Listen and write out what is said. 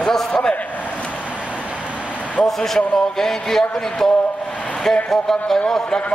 目指すため、農水省の現役役人と意見交換会を開きます。